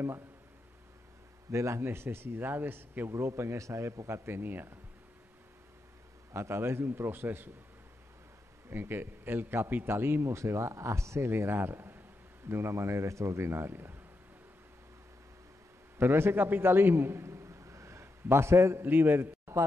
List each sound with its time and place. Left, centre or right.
1.5 s speech: right
3.1 s speech: right
4.1 s speech: right
6.3 s speech: right
8.6 s speech: right
16.0 s a man's voice: right
18.9 s speech: right